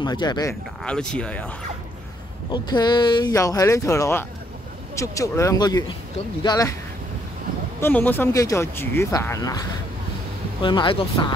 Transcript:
唔係真係俾人打多次啦又。OK，又係呢條路啦，足足2個月。咁而家呢，都冇乜心機再煮飯啦，去買個飯。